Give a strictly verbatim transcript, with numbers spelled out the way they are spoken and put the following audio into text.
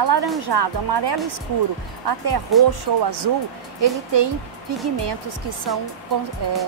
Alaranjado, amarelo escuro, até roxo ou azul, ele tem pigmentos que são é,